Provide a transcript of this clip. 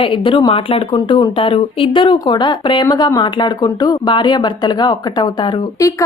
ఇద్దరు మాట్లాడుకుంటూ ఉంటారు. ఇద్దరు కూడా ప్రేమగా మాట్లాడుకుంటూ భార్యాభర్తలుగా ఒక్కటవుతారు. ఇక.